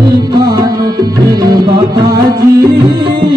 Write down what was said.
मानो मेरे बाबा जी।